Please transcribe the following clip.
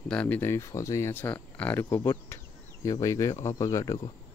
दामी दामी फल चाहिँ यहाँ छ। आरुको बोट यो भइगयो अभोकाडोको।